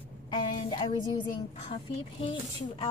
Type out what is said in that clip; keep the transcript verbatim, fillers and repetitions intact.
And I was using puffy paint to